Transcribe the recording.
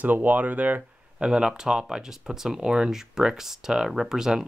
To the water there. And then up top, I just put some orange bricks to represent